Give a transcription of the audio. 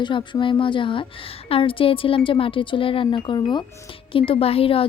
সবসময় মজা হয়। আর চেয়েছিলাম যে মাটির চুলায় রান্না করব, কিন্তু বাহিরে।